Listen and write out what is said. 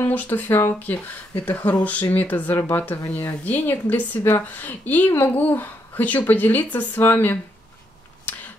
Что фиалки — это хороший метод зарабатывания денег для себя. И хочу поделиться с вами.